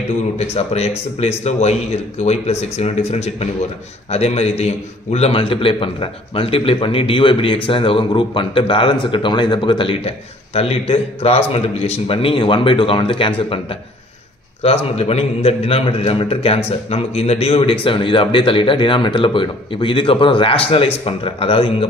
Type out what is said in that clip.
Two root X. அப்புறம் X பிளேஸில் Y இருக்குது, Y plus X differentiate பண்ணி போடுறேன். அதே மாதிரி இதையும் உள்ளே மல்டிப்ளை பண்ணுறேன். மல்டிப்ளை பண்ணி dy by dx இந்த பக்கம் குரூப் பண்ணிட்டு பேலன்ஸ் இருக்க டேர்ம்லாம் இந்த பக்கம் தள்ளிட்டேன். தள்ளிட்டு கிராஸ் மல்டிப்ளிகேஷன் பண்ணி 1 by 2 common cancel பண்ணிட்டேன். கிராஸ் மல்டிப்ளை பண்ணி இந்த denominator denominator cancel. நமக்கு இந்த dy by dx வேணும். இதை அப்படியே தள்ளிட்டா டினாமினேட்டரில் போயிடும். இப்போ இதுக்கப்புறம் ரேஷனலைஸ் பண்ணுறேன். அதாவது இங்கே.